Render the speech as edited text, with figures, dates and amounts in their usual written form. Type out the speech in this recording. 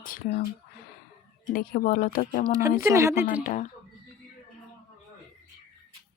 ছিলাম। দেখে বলো তো কেমন হয়েছে আলপনাটা।